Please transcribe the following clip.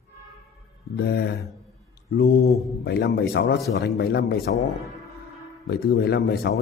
Đề lô 75 76 nó sửa thành 75 76 74 75 76.